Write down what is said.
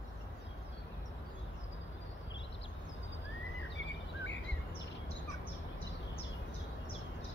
(no speech)